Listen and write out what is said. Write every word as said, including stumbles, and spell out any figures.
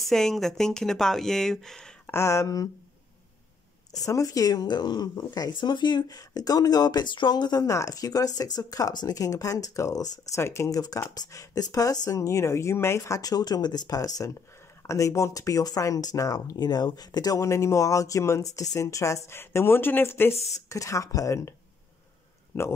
They're thinking about you. Um, some of you, okay, some of you are going to go a bit stronger than that. If you've got a Six of Cups and a King of Pentacles, sorry, King of Cups, this person, you know, you may have had children with this person and they want to be your friend now, you know. They don't want any more arguments, disinterest. They're wondering if this could happen. Not